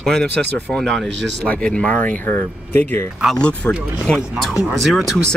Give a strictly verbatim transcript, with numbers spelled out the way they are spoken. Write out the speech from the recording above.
One of them sets their phone down is just like admiring her figure. I look for point two zero two seconds.